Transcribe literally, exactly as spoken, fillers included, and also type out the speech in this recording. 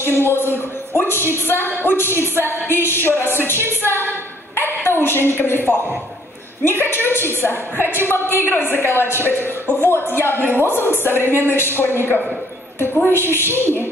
Лозунг «Учиться, учиться и еще раз учиться» – это уже не комильфо. Не хочу учиться, хочу бабки игрой заколачивать. Вот явный лозунг современных школьников. Такое ощущение,